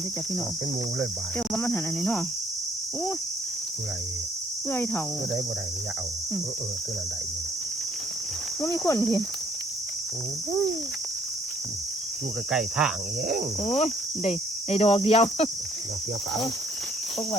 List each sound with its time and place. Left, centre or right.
1.5 s cricket: centre
4.7 s speech: centre
8.6 s speech: centre
12.5 s cricket: centre
13.7 s cricket: centre